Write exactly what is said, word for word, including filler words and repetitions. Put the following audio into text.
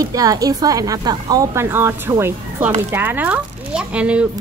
Uh, inside and after open all toy for McDonald's. Yep. And.